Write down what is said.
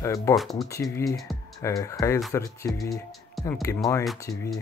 Баку ТВ, Хейзер ТВ, НКМА ТВ.